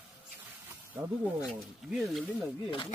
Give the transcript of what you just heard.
놔두고 위에 열린다, 위에 열린다.